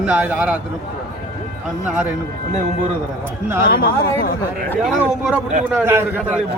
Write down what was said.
இன்னும் 6 6 இன்னும் 6 500. இன்னும் 9 ரூபா தராங்க. இன்னும் 6. ஏன்னா 9 ரூபா பிடிச்சி.